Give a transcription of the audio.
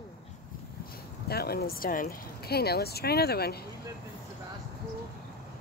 That one is done. Okay, now let's try another one.